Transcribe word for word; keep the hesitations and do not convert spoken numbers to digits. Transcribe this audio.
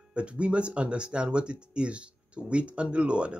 But we must understand what it is to wait on the Lord.